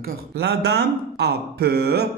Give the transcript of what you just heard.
La dame a peur.